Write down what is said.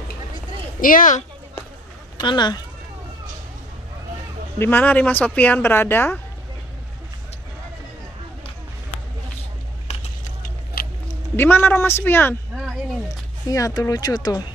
Iya. Mana? Di mana Rima Sopian berada? Di mana Roma Sopian? Nah, ini nih. Iya, tuh lucu tuh.